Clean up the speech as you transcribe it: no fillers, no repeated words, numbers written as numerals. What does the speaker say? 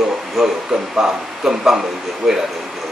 以后有更棒、更棒的一个未来的一个。